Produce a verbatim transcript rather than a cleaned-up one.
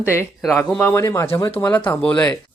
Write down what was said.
ते राघू मामाने माझ्यामुळे तुम्हाला थांबवलंय.